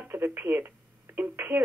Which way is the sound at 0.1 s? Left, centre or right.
Right.